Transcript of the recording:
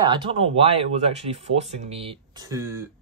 I don't know why it was actually forcing me to